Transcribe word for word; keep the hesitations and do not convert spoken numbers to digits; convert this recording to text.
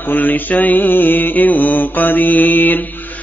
كل شيء قدير.